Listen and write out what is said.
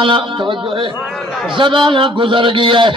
توجہ ہے، زمانہ گزر ڳیا ہے۔